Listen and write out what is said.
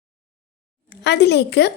അതിലേക്ക്